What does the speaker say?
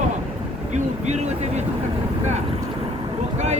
І увірувати в Ісуса Христа. Покаятися.